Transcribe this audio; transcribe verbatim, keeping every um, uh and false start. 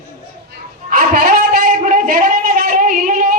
ఆ తర్వాత ఇప్పుడు జగనన్న గారు ఇల్లులు.